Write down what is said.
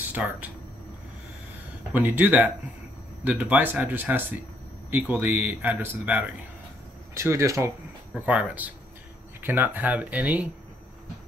Start. When you do that, the device address has to equal the address of the battery. Two additional requirements. You cannot have any